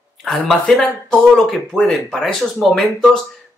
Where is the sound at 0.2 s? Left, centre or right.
Centre.